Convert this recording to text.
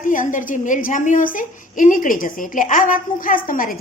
અંદર જે મેલ જામ્યો હશે એ નીકળી જશે. એટલે આ વાતનું ખાસ તમારે